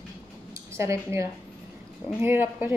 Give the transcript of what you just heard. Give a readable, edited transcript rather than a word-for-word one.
Sa ref nila. Ang hirap kasi.